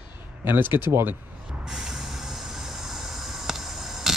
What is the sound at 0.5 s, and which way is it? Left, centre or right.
Speech, right.